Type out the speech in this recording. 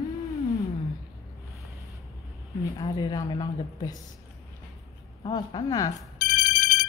Mie Arirang memang the best. Awas panas.